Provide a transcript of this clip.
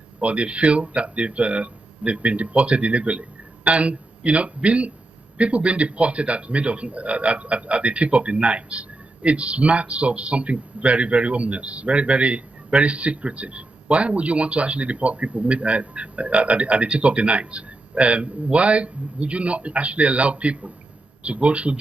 or they feel that they've been deported illegally. And, you know, people being deported at the tip of the night, it smacks of something very, very ominous, very, very, very secretive. Why would you want to actually deport people at the tip of the night? Why would you not actually allow people to go through